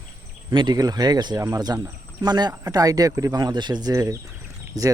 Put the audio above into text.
Medical হয়ে গেছে আমার জানা, মানে একটা আইডিয়া করি বাংলাদেশে যে যে।